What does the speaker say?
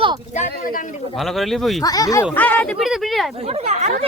ভালো করে লিবই লিবো। বিড়ি বিড়ি।